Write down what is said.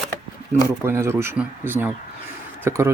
Ну, рукою незручно зняв. Це, коротше.